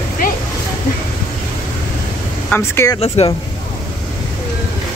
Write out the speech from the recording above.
I'm scared. Let's go.